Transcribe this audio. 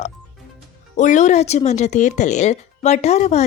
உள்ளூராட்சி மன்ற தேர்தலில் வட்டார